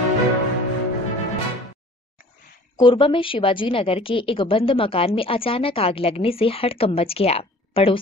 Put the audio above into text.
कोरबा में शिवाजी नगर के एक बंद मकान में अचानक आग लगने से हड़कंप मच गया। पड़ोसी।